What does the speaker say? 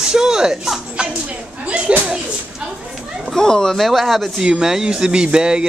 Shorts. Yeah. Come on, man. What happened to you, man? You used to be begging.